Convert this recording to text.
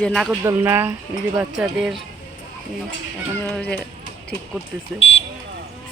যে নাগরদোলনা, এই যে বাচ্চাদের এখনো যে ঠিক করতেছে।